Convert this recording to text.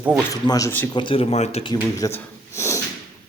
Поверх тут майже всі квартири мають такий вигляд.